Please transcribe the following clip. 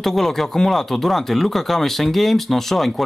Tutto quello che ho accumulato durante il Lucca Comics and Games, non so in quale